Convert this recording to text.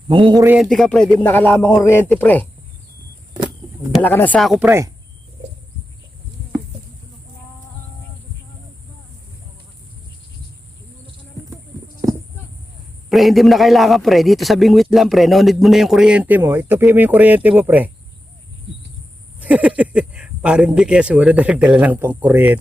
Mangunguryente ka, pre, di mo na kailangan manguryente, pre. Magdala ka ng sako, pre. Pre, hindi mo na kailangan, pre. Dito sa bingwit lang, pre. No need mo na yung kuryente mo. Itupi mo yung kuryente mo, pre. Parang di kaya siguro nagdala ng pang kuryente.